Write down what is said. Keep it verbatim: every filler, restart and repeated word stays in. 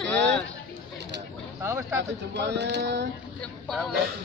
Kasih jempolnya. Jempol.